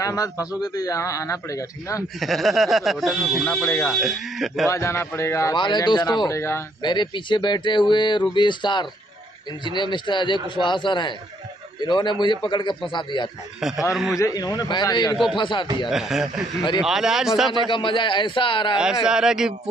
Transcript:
मत फंसोगे तो यहाँ आना पड़ेगा, ठीक ना? होटल में घूमना पड़ेगा, गोवा जाना पड़ेगा, कमाल है दोस्तों, पड़ेगा। मेरे पीछे बैठे हुए Ruby star engineer mister Ajay Kushwaha sir हैं, इन्होंने मुझे पकड़ के फंसा दिया था और मुझे इन्होंने मैंने इनको फंसा दिया था। और ये आज फंसाने का मजा ऐसा आ रहा है, ऐसा आ रहा है कि।